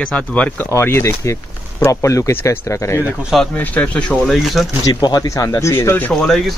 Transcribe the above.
के साथ वर्क। और ये देखिए प्रॉपर लुक इसका इस तरह का रहेगा। ये देखो साथ में इस टाइप से शॉल आएगी सर। जी बहुत ही शानदार सी ये देखिए। शॉल आएगी।